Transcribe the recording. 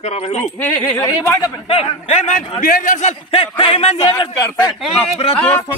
करा रहे, रुक। Hey, hey, hey, hey, man, behave yourself. Hey, hey, man, behave yourself. करते हैं। अपना दोस्त।